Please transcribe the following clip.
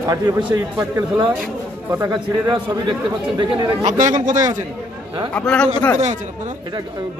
Party অফিসে ইট পাটকেল ফেলা, পতাকা ছিঁড়ে দেওয়া সবই দেখতে পাচ্ছেন, দেখে নিন। আপনারা এখন কোথায় আছেন? হ্যাঁ, আপনারা এখন কোথায় আছেন আপনারা? এটা।